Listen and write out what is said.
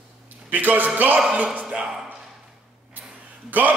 Because God looked down. God